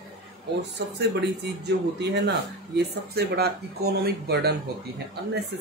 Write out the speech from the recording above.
और सबसे बड़ी चीज़ जो होती है ना, ये सबसे बड़ा इकोनॉमिक बर्डन होती है।